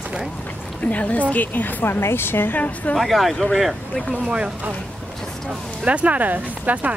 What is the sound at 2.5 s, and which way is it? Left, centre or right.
Speech, left.